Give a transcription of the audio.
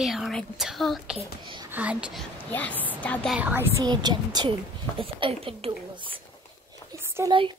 We are in Turkey, and yes, down there I see a Gen 2 with open doors. It's still open.